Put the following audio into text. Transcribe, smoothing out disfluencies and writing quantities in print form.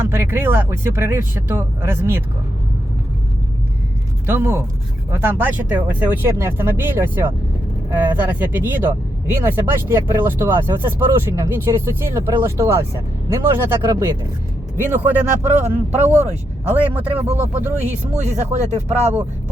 Перекрила оцю переривчату розмітку. Тому, отам бачите, оце учебний автомобіль, ось, зараз я під'їду, він ось, бачите, як перелаштувався. Оце з порушенням, він через суцільну перелаштувався. Не можна так робити. Він уходить на праворуч, але йому треба було по другій смузі заходити в праву.